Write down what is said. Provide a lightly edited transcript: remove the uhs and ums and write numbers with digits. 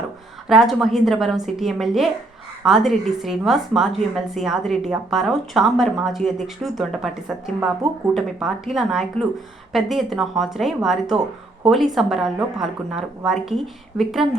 Rajamahendravaram city MLA Adireddy Srinivas, మాజీ MLC Adireddy Apparao, chamber మాజీ అధ్యక్షుడు దొండపాటి సత్యంబాబు, కూటమి పార్టీల నాయకులు పెద్ద ఎత్తున హాజరై వారితో హోలీ సంబరాల్లో పాల్గొన్నారు. వారికి విక్రమ్.